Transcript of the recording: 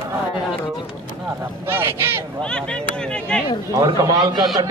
और कमाल का।